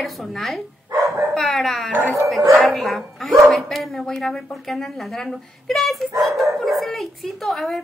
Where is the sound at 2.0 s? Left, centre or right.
Right.